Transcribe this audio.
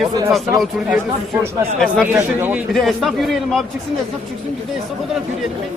Ondan sonra oturduğu yerde susuyor. Esnaf çıksın. Bir de esnaf yürüyelim abi, çıksın esnaf çıksın, biz de esnaf olarak yürüyelim.